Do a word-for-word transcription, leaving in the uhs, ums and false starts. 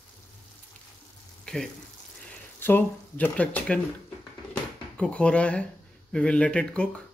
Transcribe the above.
Okay, so जब तक chicken cook हो रहा है, we will let it cook.